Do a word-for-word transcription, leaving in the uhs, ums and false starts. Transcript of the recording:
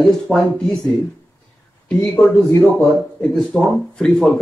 Highest point T से T equal to zero पर एक stone free fall.